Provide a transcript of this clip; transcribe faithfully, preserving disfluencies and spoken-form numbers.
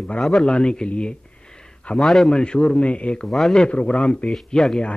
बराबर लाने के लिए हमारे मंशूर में एक वाज़ेह प्रोग्राम पेश किया गया है।